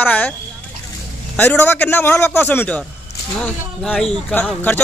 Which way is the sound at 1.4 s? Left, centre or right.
Left.